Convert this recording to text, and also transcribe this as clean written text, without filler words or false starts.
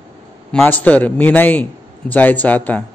मास्तर, मी नाही जायचं आता.